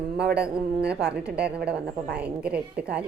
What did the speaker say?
ഉമ്മ ഇവിടെ ഇങ്ങനെ പറഞ്ഞിട്ടുണ്ടായിരുന്നു, ഇവിടെ വന്നപ്പോൾ ഭയങ്കര എട്ടുകാലി.